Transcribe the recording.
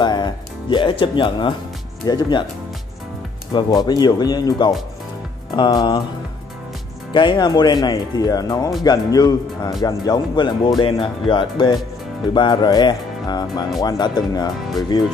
Là dễ chấp nhận, dễ chấp nhận và phù hợp với nhiều cái nhu cầu. Cái model này thì nó gần như gần giống với lại model GSB 13RE mà Ngọc Anh đã từng review.